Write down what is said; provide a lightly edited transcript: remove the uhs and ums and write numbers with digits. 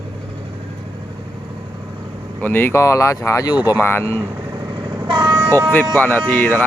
วันนี้ก็ล่าช้าอยู่ประมาณ 60 กว่านาทีนะครับ